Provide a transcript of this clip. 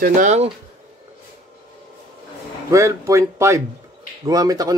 Siya ng 12.5. Gumamit ako.